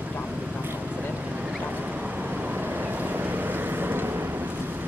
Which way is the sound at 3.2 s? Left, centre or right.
Right.